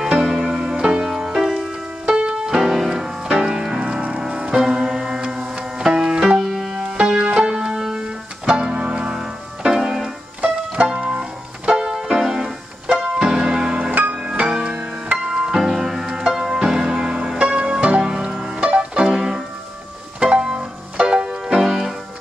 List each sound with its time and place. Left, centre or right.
0.3 s music: centre
2.1 s music: right
2.5 s music: centre; by 9.1 s right
9.1 s music: centre
10.4 s music: right
10.9 s music: right
11.9 s music: centre
14.0 s music: right
14.5 s music: right
15.2 s music: centre
19.0 s music: centre
20.2 s music: right